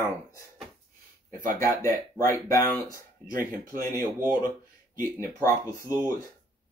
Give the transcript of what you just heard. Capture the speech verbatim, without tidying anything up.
Balance. If I got that right balance, drinking plenty of water, getting the proper fluids,